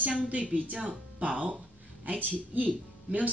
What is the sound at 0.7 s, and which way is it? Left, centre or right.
Speech, right.